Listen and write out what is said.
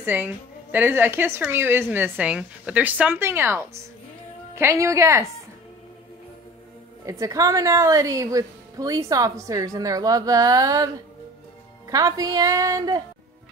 That is, A Kiss From You is missing, but there's something else. Can you guess? It's a commonality with police officers and their love of coffee and...